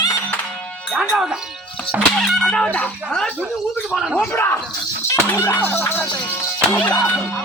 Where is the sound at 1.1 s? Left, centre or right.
Centre.